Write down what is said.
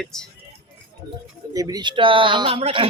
এই ব্রিজটা।